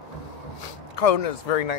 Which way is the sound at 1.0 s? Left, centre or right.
Left.